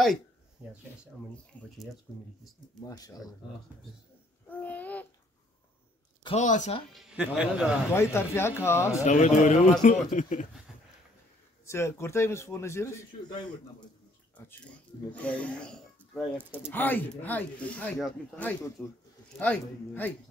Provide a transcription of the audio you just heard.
یہِ حظ چھُ اَسہِ یِمَے بٔچی حظ کُمہِ۔ ماشاء اللہ۔ خاص ہا؟ تۄہہِ طرفہٕ ہا خاص۔ تَوَے دورِو۔ ژےٚ کوٚرتھا أمِس فون نذیٖرَس؟ اچھا۔ ہاے، ہاے، ہاے، ہاے، ہاے، ہاے۔